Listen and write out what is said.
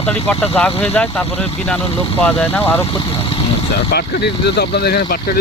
তাড়াতাড়ি পাটটা জাগ হয়ে যায়, তারপরে বিনানোর লোক পাওয়া যায় না, আরও ক্ষতি হয়। আচ্ছা, আর পাটকাঠি তো আপনাদের এখানে পাটকাঠি।